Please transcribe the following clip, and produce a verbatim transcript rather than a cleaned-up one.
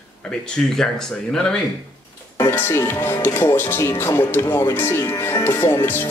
A bit too gangster, you know what I mean? Guarantee. The Porsche Jeep come with the warranty. Performance.